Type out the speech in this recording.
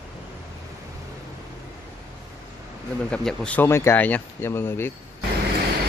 Để mình cập nhật một số máy cày nha, cho mọi người biết.